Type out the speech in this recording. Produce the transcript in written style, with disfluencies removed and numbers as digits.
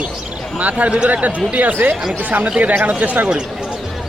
মাথার ভিতরে একটা ঝুঁটি আছে, আমি একটু সামনে থেকে দেখানোর চেষ্টা করি।